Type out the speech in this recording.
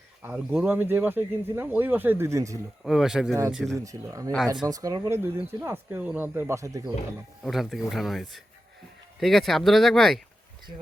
আর গরু আমি যে বাসায় কিনছিলাম ওই বাসায় 2 দিন ছিল। ওই বাসায় 2 দিন ছিল। 2 দিন ছিল। আমি অ্যাডভান্স করার পরে 2 দিন ছিল, আজকে ওনাদের বাসায় থেকে উঠালাম। ওঠার থেকে উঠানো হয়েছে। ঠিক আছে আব্দুর রাজ্জাক ভাই।